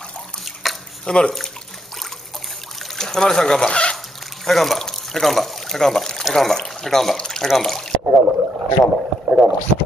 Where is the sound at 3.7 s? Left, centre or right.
Left.